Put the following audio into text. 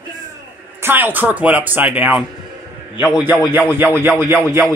Kyle Kirkwood upside down. Yo, yo, yo, yo, yo, yo, yo.